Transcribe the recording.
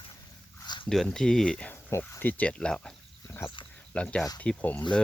เดือนที่ 6 ที่ 7 แล้วนะครับ หลังจากที่ผมเริ่ม